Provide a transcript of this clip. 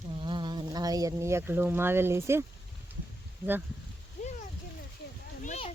હા, નાળિયેરની એક લૂમ આવેલી છે. જા.